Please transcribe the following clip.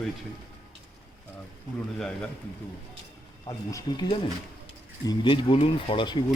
হয়েছে পুরনো জায়গা, কিন্তু আর মুশকিল কি জানেন, ইংরেজ বলুন ফরাসি বলুন।